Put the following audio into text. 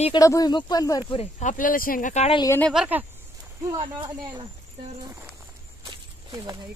इकडं भुईमुग पण भरपूर आहे. आपल्याला शेंगा काढायला ये नाही बरं का वानोळा न्यायला. तर हे बघा.